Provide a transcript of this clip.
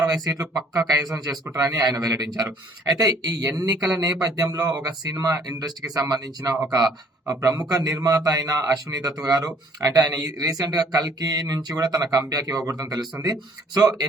సీట్లు పక్కా కైవసం చేసుకుంటారని ఆయన వెల్లడించారు. అయితే ఈ ఎన్నికల నేపథ్యంలో ఒక సినిమా ఇండస్ట్రీకి సంబంధించిన ఒక ప్రముఖ నిర్మాత అయిన అశ్విని దత్ గారు, అంటే ఆయన రీసెంట్ గా కల్కి నుంచి కూడా తన కంబ్యాక్ ఇవ్వబడుతుందని తెలుస్తుంది. సో